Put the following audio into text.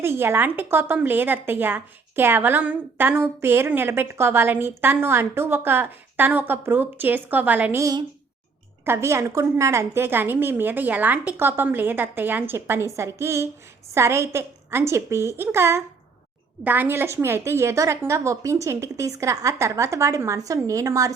ఎలాంటి కోపం లేదత్తయ్య, కేవలం తను పేరు నిలబెట్టుకోవాలని, తను అంటూ తను ఒక ప్రూఫ్ చేసుకోవాలని కవి అనుకుంటున్నాడు, అంతేగాని మీ మీద ఎలాంటి కోపం లేదత్తయ్య అని చెప్పనేసరికి సరే అయితే అని చెప్పి ఇంకా ధాన్యలక్ష్మి అయితే ఏదో రకంగా ఒప్పించి ఇంటికి తీసుకురా, ఆ తర్వాత వాడి మనసు నేను.